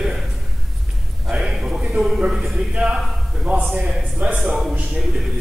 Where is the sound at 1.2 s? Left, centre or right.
Centre.